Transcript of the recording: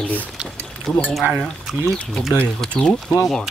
Chú mà không ăn nữa, phí cuộc đời của chú, đúng không? Đúng rồi.